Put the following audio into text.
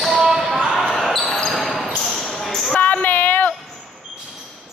8秒。